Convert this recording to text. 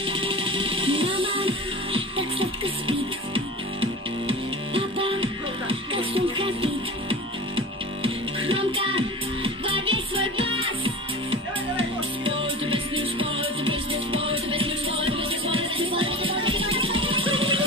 Мама так сладко спит, папа как сон храпит. Громко во весь свой бас. Спой эту песню, спой эту песню, спой эту песню, спой эту песню, спой эту песню, спой эту песню.